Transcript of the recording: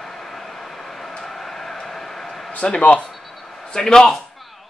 Send him off. Send him off!